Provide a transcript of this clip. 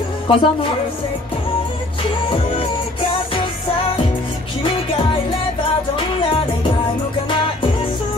小園。君がいればどんな願いも叶いそう。